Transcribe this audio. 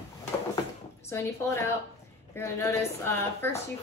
So when you pull it out, you're gonna notice first you